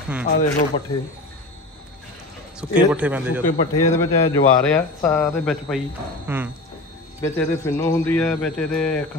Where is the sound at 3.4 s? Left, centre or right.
Left.